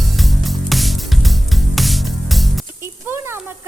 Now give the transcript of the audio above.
இப்போ நாம.